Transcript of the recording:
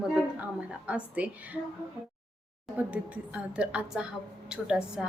मदत आम्हाला असते पद्धती. तर आजचा हा छोटासा.